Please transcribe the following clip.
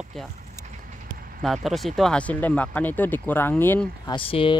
Ya. Nah, terus itu hasil tembakan itu dikurangin hasil.